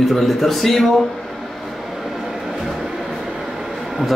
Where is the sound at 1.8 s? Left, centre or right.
Centre.